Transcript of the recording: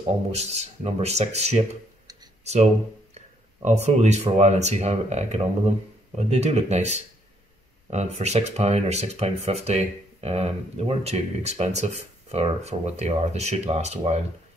Almost number 6 shape. So I'll throw these for a while and see how I get on with them. But they do look nice. And for £6 or £6.50, they weren't too expensive for what they are. They should last a while.